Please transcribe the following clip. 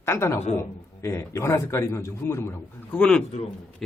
단단하고 예, 연한 색깔이면 좀 흐물흐물하고 그거는 부드러운 거.